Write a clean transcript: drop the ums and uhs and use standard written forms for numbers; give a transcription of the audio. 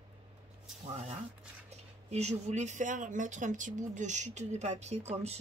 Voilà. Et je voulais faire mettre un petit bout de chute de papier comme